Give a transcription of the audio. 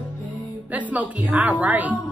That smoky eye right.